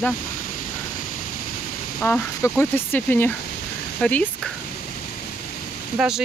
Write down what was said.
Да, в какой-то степени риск. Даже